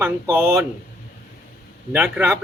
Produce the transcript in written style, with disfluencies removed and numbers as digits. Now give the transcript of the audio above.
มังกร นะครับ